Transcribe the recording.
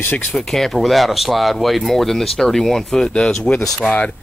6-foot camper without a slide weighed more than this 31-foot does with a slide.